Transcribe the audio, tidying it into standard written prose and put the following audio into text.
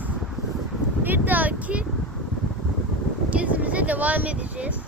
Bir dahaki gezimize devam edeceğiz.